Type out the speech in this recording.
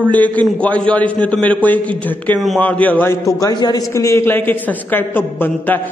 लेकिन गाइस यार इसने तो मेरे को एक ही झटके में मार दिया गाइस। तो गाइस यार इसके लिए एक लाइक एक सब्सक्राइब तो बनता है।